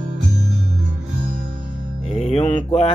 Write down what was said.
Yuŋ.